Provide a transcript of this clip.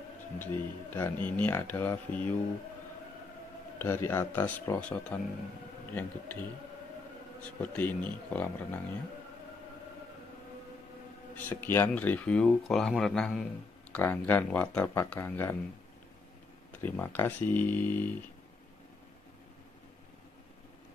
Sendiri. Dan ini adalah view dari atas perosotan yang gede seperti ini kolam renangnya. Sekian review kolam renang Kranggan, Waterpark Kranggan. Terima kasih.